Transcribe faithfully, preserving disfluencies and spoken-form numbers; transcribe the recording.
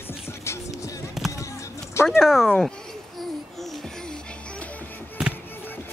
Oh no!